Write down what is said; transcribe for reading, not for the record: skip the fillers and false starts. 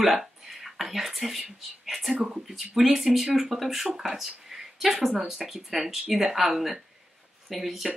Ale ja chcę wziąć, ja chcę go kupić, bo nie chce mi się już potem szukać. Ciężko znaleźć taki trencz idealny. Jak widzicie,